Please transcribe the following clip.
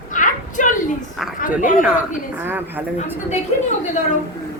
48। 48 না, হ্যাঁ ভালো হয়েছে। আমি তো দেখিনি ওকে, ধরো।